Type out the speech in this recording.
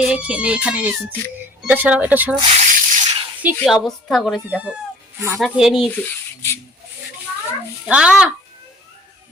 খেলে এখানে রেখেছি। এটা সরাও, এটা সরাও। সে কি অবস্থা করেছে দেখো, মাথা খেয়ে নিয়েছে। আহ!